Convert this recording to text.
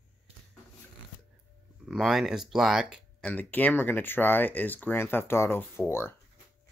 Mine is black, and the game we're going to try is Grand Theft Auto 4.